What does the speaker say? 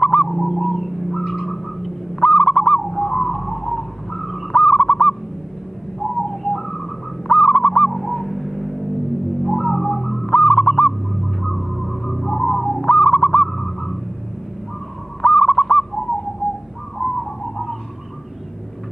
(no speech)